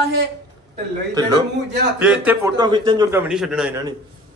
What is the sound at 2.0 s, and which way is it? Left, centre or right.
A man's voice, centre.